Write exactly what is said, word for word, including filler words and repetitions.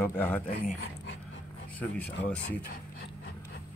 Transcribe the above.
Glaube, er hat eine, so wie es aussieht.